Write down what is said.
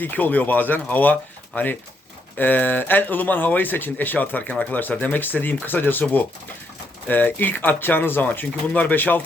2 oluyor bazen. Hava hani en ılıman havayı seçin eşe atarken arkadaşlar. Demek istediğim kısacası bu. İlk atacağınız zaman, çünkü bunlar 5-6